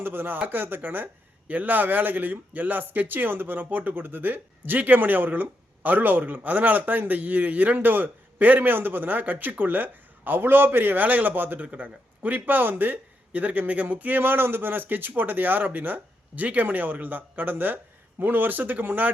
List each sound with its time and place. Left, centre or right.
0.0 s speech: right